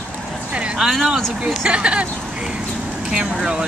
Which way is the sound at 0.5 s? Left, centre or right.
Right.